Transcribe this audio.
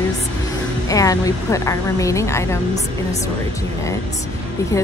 And we put our remaining items in a storage unit because